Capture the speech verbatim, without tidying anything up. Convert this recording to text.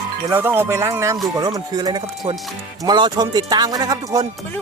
เดี๋ยวเราต้องเอาไปล้างน้ำดูก่อนว่ามันคืออะไรนะครับทุกคน มารอชมติดตามกันนะครับทุกคน